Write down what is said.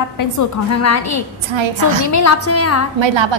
เป็นสูตรของทางร้านอีก ใช่ค่ะ สูตรนี้ไม่ลับใช่ไหมคะ ไม่รับ